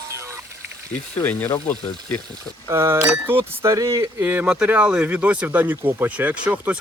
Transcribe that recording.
И все, и не работает техника. Тут старі матеріали відосів Дані Копача. Якщо хтось